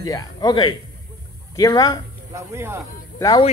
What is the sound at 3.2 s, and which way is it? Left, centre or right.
Speech, centre.